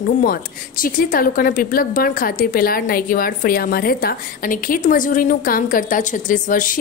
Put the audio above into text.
મોત. ચીખલી તાલુકાના પીપલગભાણ ખાતે પેલાડ નાયકીવાડ ફળિયામાં રહેતા અને ખેતમજૂરીનું કામ કરતા 36 વર્ષીય.